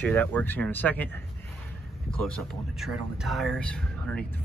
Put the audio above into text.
Sure that works here in a second. Close up on the tread on the tires underneath the